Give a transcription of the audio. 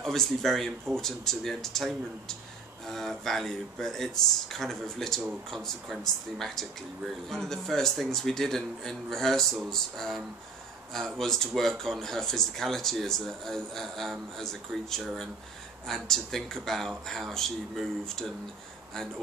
Obviously very important to the entertainment value, but it's kind of of little consequence thematically, really. One of the first things we did in rehearsals was to work on her physicality as a creature, and to think about how she moved and